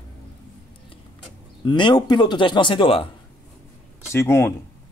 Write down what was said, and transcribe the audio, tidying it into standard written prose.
Nem o piloto teste não acendeu lá. Segundo.